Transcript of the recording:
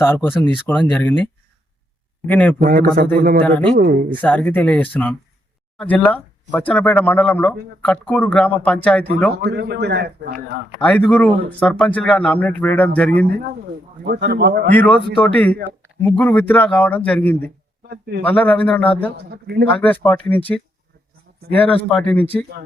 Sir కోసం తీసుకోవడం జరిగింది. నేను పూర్తి మద్దతు ఇస్తానని సార్కి తెలియజేస్తున్నాను. జిల్లా బచ్చన్నపేట మండలంలో కట్కూరు గ్రామ పంచాయతీలో 5 సర్పంచ్లుగా నామినేట్ వేయడం జరిగింది. ఈ రోజుతోటి 3 విత్డ్రా కావడం జరిగింది. మల్ల రవీంద్రనాథ్ కాంగ్రెస్ పార్టీ నుంచి, బీఆర్ఎస్ పార్టీ నుంచి.